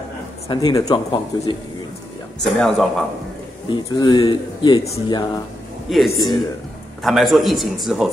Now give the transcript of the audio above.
餐厅的状况最近营运怎么样？什么样的状况？你就是业绩啊，业绩。坦白说，疫情之后。